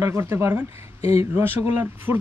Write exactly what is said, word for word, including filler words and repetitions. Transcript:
Order করতে পারবেন। এই রসগোল্লার ফোর।